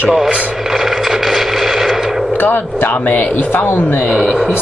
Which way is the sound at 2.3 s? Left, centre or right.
Left.